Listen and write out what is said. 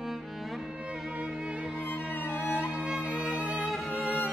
(no speech)